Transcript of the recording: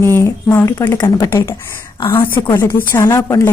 మామిడి పళ్ళు కనపడ్డాయట. ఆశ కొలది చాలా పండ్లు.